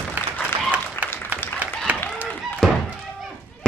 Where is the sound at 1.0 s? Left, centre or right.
Right.